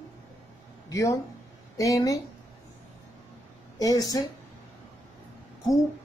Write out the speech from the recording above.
N S Q.